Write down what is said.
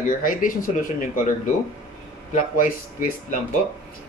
Your hydration solution, yung color blue. Clockwise twist lang po.